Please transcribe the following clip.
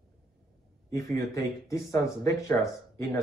If you take distance lectures in a